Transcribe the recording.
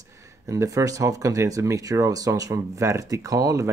And the first half contains a mixture of songs from Vertikal.